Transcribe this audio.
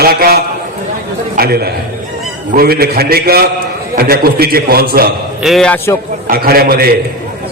का आलेला आहे गोविंद खांडेकर आणि त्या कुस्तीचे स्पॉन्सर. ए अशोक. आखाड्यामध्ये.